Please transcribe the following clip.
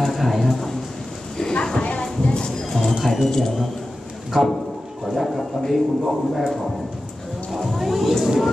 ค้าขายครับ ค้าขายอะไรได้ อ๋อขายก๋วยเตี๋ยวครับ ครับขออนุญาตครับตอนนี้คุณพ่อคุณแม่ของ